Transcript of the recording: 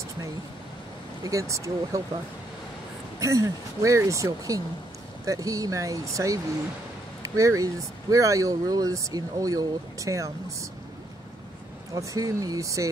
Me, against your helper? Where is your king, that he may save you? Where are your rulers in all your towns, of whom you said,